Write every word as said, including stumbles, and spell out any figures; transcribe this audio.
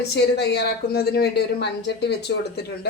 പുളിശ്ശേരി തയ്യാറാക്കുന്നതിന് വേണ്ടി ഒരു മൺചട്ടി വെച്ച് കൊടുത്തിട്ടുണ്ട്.